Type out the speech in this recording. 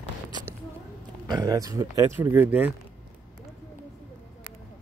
That's pretty good, Dan.